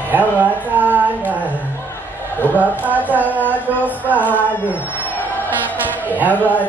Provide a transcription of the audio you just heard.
Yabathanda ubaphatha kahle osibali.